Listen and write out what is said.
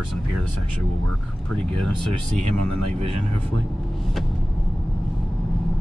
Person up here, this actually will work pretty good. So see him on the night vision, hopefully.